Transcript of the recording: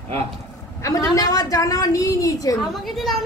আমি তো নেওয়ার জানা নিয়ে নিয়েছি। আমাকে দিলে।